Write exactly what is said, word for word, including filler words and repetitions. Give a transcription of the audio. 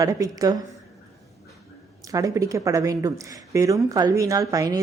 கடைபிடிக்கப்பட வேண்டும். வெறும் கல்வியினால் பயனேதும்.